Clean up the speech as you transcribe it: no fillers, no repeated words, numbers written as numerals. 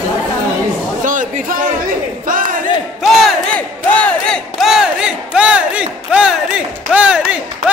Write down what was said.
Sabit Farid, Farid, Farid, Farid, Farid, Farid, Farid, Farid.